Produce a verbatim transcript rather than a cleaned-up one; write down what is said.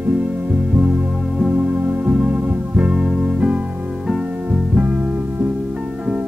(no speech)